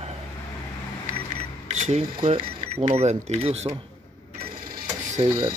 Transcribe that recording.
5, 1, 20, giusto? 6, 20.